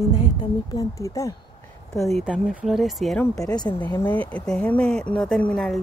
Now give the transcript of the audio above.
Lindas están mis plantitas. Toditas me florecieron. Espérense, déjenme no terminar el